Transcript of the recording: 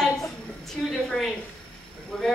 Two different, we're very